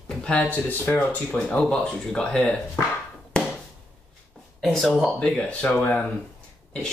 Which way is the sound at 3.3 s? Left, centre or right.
Centre.